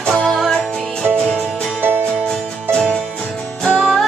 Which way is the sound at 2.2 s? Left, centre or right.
Centre.